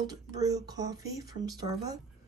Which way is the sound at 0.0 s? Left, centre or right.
Centre.